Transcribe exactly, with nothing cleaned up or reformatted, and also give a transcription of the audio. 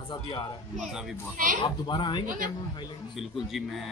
मज़ा भी आ रहा है। मज़ा भी बहुत आ रहा है। आप दोबारा आएंगे कैमरन हाईलैंड? बिल्कुल जी, मैं।